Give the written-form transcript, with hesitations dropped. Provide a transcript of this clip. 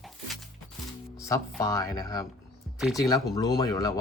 Sapphire นะครับ จริงๆ แล้วผมรู้มาอยู่แล้ว